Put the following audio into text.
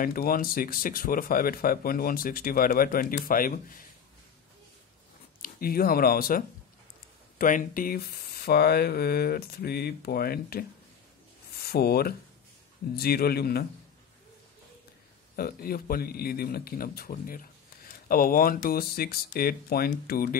16, 64585.16 divide by 25। यो हाम्रो आउँछ 25 3.40 लिउँ न, यो पनि लिइदिउँ न, किन छोड्ने र। अब 1268.2।